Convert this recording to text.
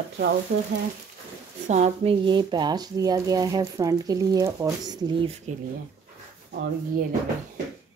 Trouser है, साथ में ये पैच दिया गया है फ्रंट के लिए और स्लीव के लिए। और ये ले भाई।